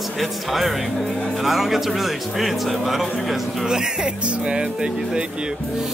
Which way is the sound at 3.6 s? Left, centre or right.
Centre.